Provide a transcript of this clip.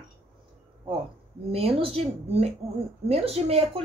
Ó, menos de meia colher.